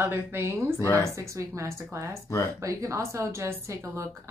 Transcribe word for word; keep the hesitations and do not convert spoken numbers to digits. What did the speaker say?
Other things in our Right. six-week masterclass. Right. But you can also just take a look.